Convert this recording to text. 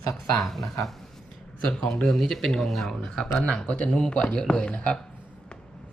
สากๆนะครับ ส่วนของเดิมนี้จะเป็นเงาๆนะครับ แล้วหนังก็จะนุ่มกว่าเยอะเลยนะครับ